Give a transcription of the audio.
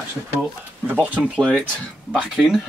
Actually put the bottom plate back in.